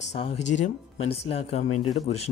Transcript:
സാഹചര്യം മനസ്സിലാക്കാൻ വേണ്ടിയിട്ട് പുരുഷൻ.